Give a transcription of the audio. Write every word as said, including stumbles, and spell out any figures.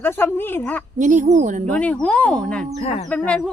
ก็ซ้ำนี่ละ อยู่ในหูนั่นบ่ อยู่ในหูนั่น ค่ะ เป็นแม่นหู